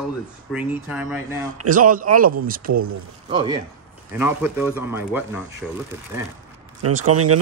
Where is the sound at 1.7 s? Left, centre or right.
Right.